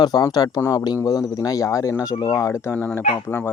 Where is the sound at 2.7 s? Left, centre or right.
Left.